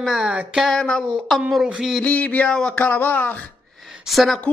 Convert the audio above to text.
كما كان الأمر في ليبيا وكاراباخ. سنكون.